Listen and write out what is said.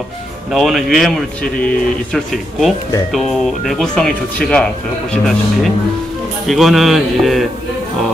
나오는 유해 물질이 있을 수 있고 네. 또 내구성이 좋지가 않고요. 보시다시피 이거는 이제.